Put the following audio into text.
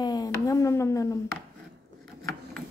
Yum, yum, yum, yum, yum.